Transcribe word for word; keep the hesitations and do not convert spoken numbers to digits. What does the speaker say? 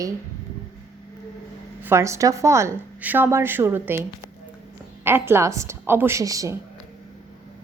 First of all, সবার শুরুতেই। At last, অবশেষে।